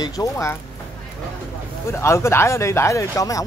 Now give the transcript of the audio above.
Xuống mà. Cứ để nó đi, để đi cho mấy ổng.